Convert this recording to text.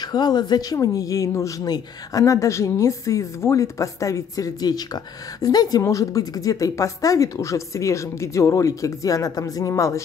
Чхала, зачем они ей нужны? Она даже не соизволит поставить сердечко. Знаете, может быть, где-то и поставит уже в свежем видеоролике, где она там занималась.